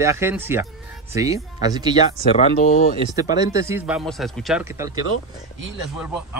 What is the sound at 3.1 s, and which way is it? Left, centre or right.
Speech, centre.